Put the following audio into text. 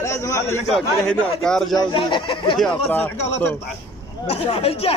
Kare hini kar jaldi. Ya, pra.